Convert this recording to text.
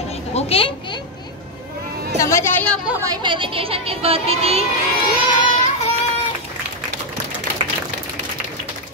Okay, समझ आई आपको हमारी प्रेजेंटेशन किस बात पे थी?